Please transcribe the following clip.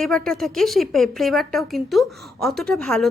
ফ্লেভারটা থাকে সেই ফ্লেভারটাও কিন্তু অতটা ভালো।